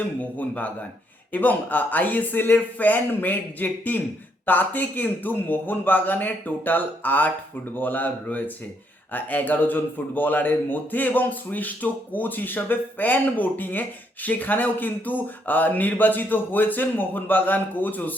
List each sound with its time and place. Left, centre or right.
0.0 s a man's voice: left